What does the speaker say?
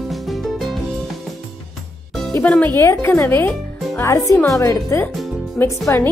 இப்போ நம்ம ஏற்கனவே அரிசி மாவை எடுத்து மிக்ஸ் பண்ணி